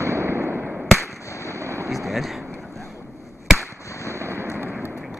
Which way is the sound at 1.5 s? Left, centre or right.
Right.